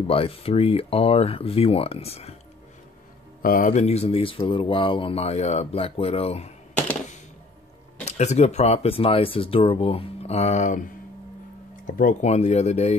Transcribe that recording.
By 3R V1s. I've been using these for a little while on my Blackwidow. It's a good prop. It's nice. It's durable. I broke one the other day.